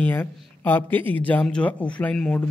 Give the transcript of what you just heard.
है, आपके एग्जाम जो है ऑफलाइन मोड।